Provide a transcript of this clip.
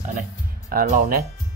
Ở đây, loudness.